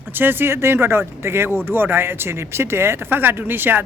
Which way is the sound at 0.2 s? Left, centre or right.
Right.